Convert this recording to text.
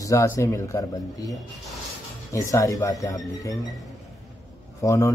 से मिलकर बनती है। ये सारी बातें आप लिखेंगे।